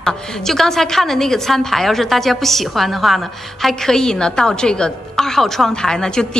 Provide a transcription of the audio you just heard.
就刚才看的那个餐牌，要是大家不喜欢的话呢，还可以呢到这个2号窗台呢就点。